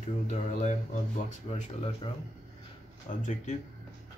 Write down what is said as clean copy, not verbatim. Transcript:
To the ReliOnbox virtual lateral objective.